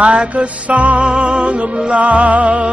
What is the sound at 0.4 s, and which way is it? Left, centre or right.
Music, right.